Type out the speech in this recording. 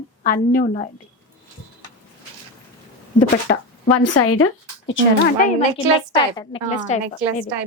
అన్నీ ఉన్నాయండి. Dupatta one side ఇచ్చారు, అంటే necklace type. Necklace type. Necklace.